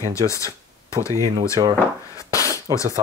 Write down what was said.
Can just put it in with your thumb.